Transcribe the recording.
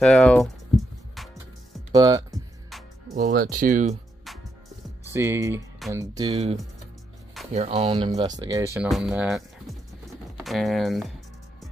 Tell, but we'll let you see and do your own investigation on that. And